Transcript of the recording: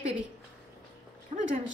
Baby. Come on, Diamond.